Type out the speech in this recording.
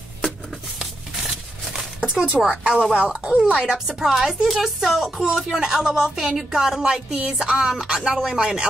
Let's go to our LOL light up surprise. These are so cool. If you're an LOL fan, you gotta like these. Not only am I an